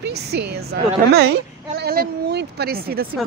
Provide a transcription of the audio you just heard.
Princesa. Eu também. Ela é muito parecida assim.